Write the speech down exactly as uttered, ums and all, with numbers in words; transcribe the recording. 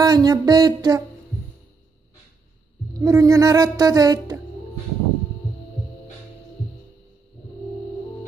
Bedda, mi rugnu una rattatedda.